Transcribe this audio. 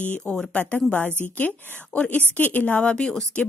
और पतंगबाजी के, और इसके अलावा भी उसके।